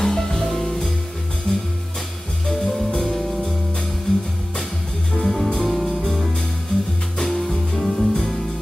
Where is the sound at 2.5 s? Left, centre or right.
Centre.